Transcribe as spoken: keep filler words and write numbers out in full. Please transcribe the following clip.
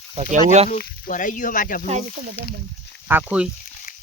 તો કેવું હે? ભરાઈ ગયું મારે ચપલું આખું.